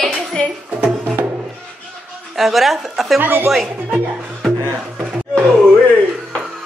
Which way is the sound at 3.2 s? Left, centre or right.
Right.